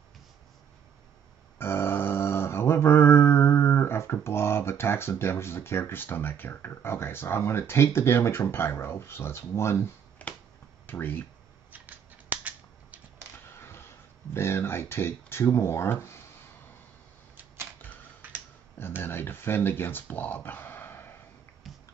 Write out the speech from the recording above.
However, after Blob attacks and damages a character, stun that character. Okay, so I'm going to take the damage from Pyro. So that's 1, 3. Then I take 2 more. And then I defend against Blob.